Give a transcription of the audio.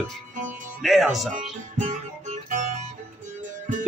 Ne yazar?